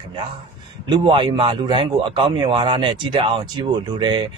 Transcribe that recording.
ခင်ဗျာ။လူဘဝကြီးမှာလူတိုင်းကိုအကောင်းမြင်ဝါဒနဲ့ကြည့်တတ်အောင်ကြည့်ဖို့လိုတယ်။